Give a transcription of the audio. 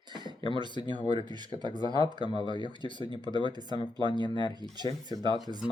Я, може, сьогодні говорю трішки так загадками, але я хотів сьогодні подивитися саме в плані енергії, чим ці дати.